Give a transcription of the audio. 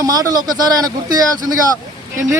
మాటలు ఒక్కసారి ఆయన గుర్తు చేయాల్సిందిగా ఈ.